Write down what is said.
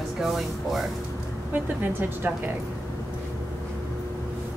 Was going for with the vintage duck egg.